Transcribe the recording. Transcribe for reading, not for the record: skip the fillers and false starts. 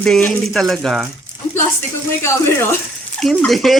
Hindi, hindi talaga. Ang plastic pag may camera. Hindi.